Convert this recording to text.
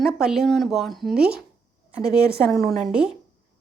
పల్లి నూనె బాగుంటుంది, అంటే వేరుశనగ నూనె అండి.